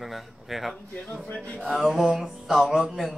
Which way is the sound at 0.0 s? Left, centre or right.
Centre.